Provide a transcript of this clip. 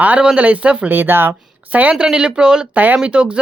600 SF లేదా సయాంత్రనిలిప్రోల్ థయామిథోక్సామ్.